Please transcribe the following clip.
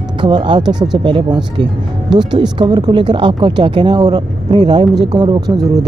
खबर आप तक सबसे पहले पहुंच सके। दोस्तों, इस खबर को लेकर आपका क्या कहना है और अपनी राय मुझे कमेंट बॉक्स में ज़रूर दें।